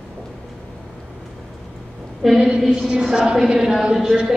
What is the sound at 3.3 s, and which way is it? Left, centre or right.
Speech, centre.